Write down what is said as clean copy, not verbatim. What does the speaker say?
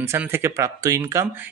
Pension থেকে প্রাপ্ত income.